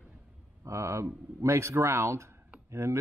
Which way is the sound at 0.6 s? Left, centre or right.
Right.